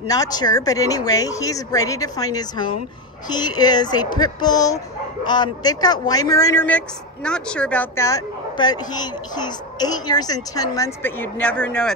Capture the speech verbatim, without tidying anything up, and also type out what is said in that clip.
Not sure, but anyway, he's ready to find his home. He is a pit bull. Um, they've got Weimaraner mix. Not sure about that, but he, he's eight years and ten months, but you'd never know it.